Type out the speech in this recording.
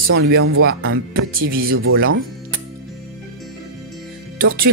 On lui envoie un petit bisou volant. Tortue.